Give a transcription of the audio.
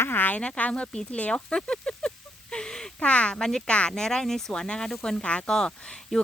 หายนะคะ เมื่อปีที่แล้ว ค่ะ บรรยากาศในไร่ในสวนนะคะ ทุกคนค่ะก็อยู่